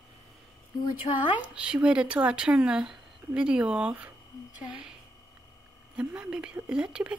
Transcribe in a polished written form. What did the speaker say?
You want to try? She waited till I turned the video off. Try. That might be, is that too big?